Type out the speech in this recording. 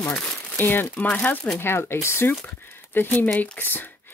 And my husband has a soup that he makes.